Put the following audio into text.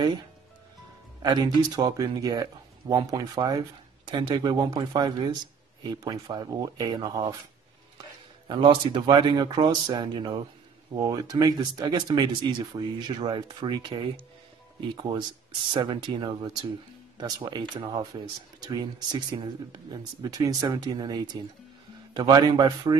Adding these two up and you get 1.5. 10 take away 1.5 is 8.5 or 8.5. And lastly, dividing across, and you know, well, to make this, I guess to make this easier for you, you should write 3k equals 17 over 2. That's what 8.5 is, between 16 and between 17 and 18. Dividing by 3.